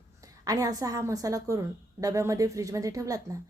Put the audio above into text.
आणि असा हा मसाला करून डब्यामध्ये फ्रीजमध्ये ठेवलात ना.